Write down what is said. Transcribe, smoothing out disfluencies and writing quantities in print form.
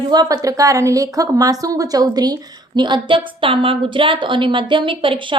યુવા પત્રકાર અને લેખક માસુંગ ચૌધરીની અધ્યક્ષતામાં ગુજરાત અને માધ્યમિક પરીક્ષા.